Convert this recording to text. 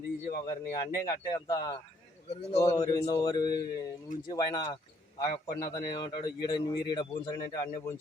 తీసి ఒకరిని అన్నీ అట్టే అంతా ఒకరి మీద ఒకరి నుంచి పైన కొన్ని అతను ఏమంటాడు, ఈడ మీరు ఈడ భోంచండి అంటే అన్నీ భోంచి.